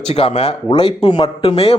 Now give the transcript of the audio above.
வச்சுக்காம உழைப்பு மட்டுமே.